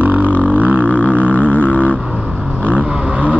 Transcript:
(no speech)